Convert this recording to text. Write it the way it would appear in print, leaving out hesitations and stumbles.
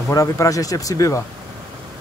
Voda vypadá, že ještě přibývá.